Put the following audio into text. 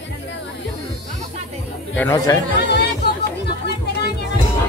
Yo no sé.